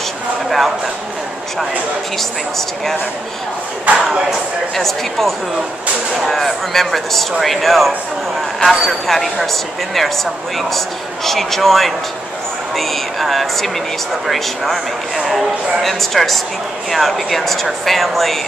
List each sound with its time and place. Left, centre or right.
3.8 s speech: right
4.7 s speech: centre
11.2 s speech: centre